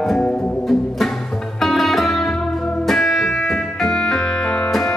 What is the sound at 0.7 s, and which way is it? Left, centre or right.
Music, centre.